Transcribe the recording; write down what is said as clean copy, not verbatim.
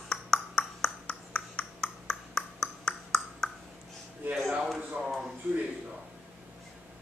Yeah, that was 2 days ago.